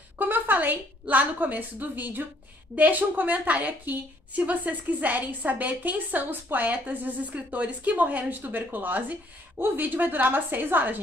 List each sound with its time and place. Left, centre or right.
0.2 s a woman's voice: right